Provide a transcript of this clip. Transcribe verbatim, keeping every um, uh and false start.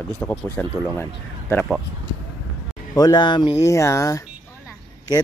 Gusto ko po siyang tulungan. Tara po. Hola, mi hija. Hola. ¿Qué